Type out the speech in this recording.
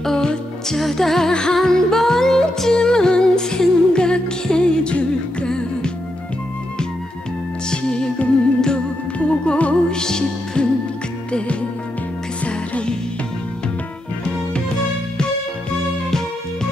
어쩌다 한 번쯤은 생각해 줄까. 지금도 보고 싶은 그때 그 사람.